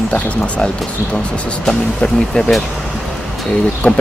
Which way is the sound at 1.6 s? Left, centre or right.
Centre.